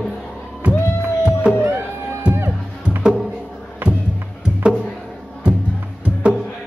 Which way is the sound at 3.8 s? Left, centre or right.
Right.